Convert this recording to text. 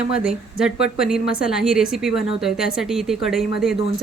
मध्ये झटपट पनीर मसाला ही रेसिपी बनवतोय. त्यासाठी इथे कढईमध्ये 2